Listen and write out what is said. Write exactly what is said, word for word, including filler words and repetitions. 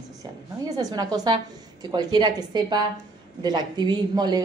Sociales, ¿no? Y esa es una cosa que cualquiera que sepa del activismo legal.